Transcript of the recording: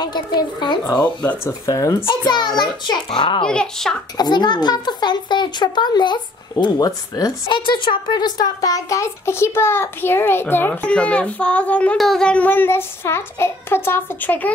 And get through the fence. Oh, that's a fence. It's electric. Wow. You get shocked. If they got past the fence, they would trip on this. Oh, what's this? It's a trapper to stop bad guys. I keep it up here right there, and then it falls on them. So then when this fat, it puts off a trigger.